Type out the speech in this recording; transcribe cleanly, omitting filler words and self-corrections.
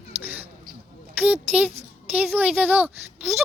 그 대수가 있어서 무조건.